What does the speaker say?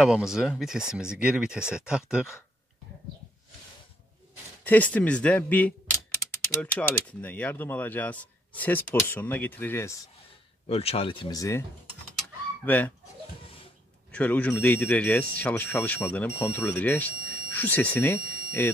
Arabamızı, vitesimizi geri vitese taktık. Testimizde bir ölçü aletinden yardım alacağız. Ses pozisyonuna getireceğiz ölçü aletimizi ve şöyle ucunu değdireceğiz. Çalışıp çalışmadığını kontrol edeceğiz. Şu sesini